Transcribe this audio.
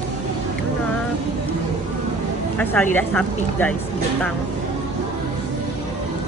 Enak. Rasa lidah sapi guys, Jepang.